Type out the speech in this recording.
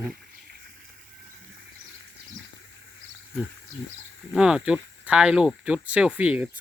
จุดถ่ายรูปจุดเซลฟี่